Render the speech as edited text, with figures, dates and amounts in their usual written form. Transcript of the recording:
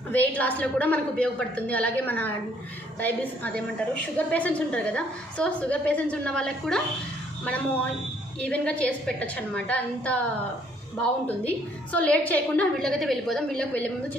Wait లాస్లో కూడా మనకు ఉపయోగపడుతుంది. అలాగే మన డయాబెటీస్ అదేమంటారు షుగర్ పేషెంట్స్ ఉంటారు కదా, so sugar patients ఉన్న వాళ్ళకి కూడా మనము ఈవెన్గా చేసి పెట్టచ్చు అనమాట, అంత బాగుంటుంది. సో లేట్ చేయకుండా వీళ్ళకైతే వెళ్ళిపోదాం. వీళ్ళకి వెళ్ళే ముందు.